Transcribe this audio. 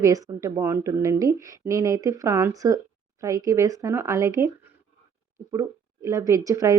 వేసుకుంటే బాగుంటుందండి. నేనైతే ఫ్రాన్స్ ఫ్రైకి వేస్తాను. అలాగే ఇప్పుడు ఇలా వెజ్ ఫ్రై.